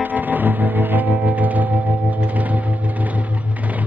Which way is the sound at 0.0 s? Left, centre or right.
Right.